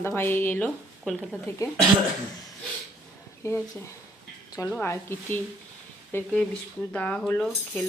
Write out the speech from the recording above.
ভাই এলো কলকাতা থেকে, ঠিক আছে। চলো, আর কিটি একে বিস্কুট দেওয়া হলো, খেলো।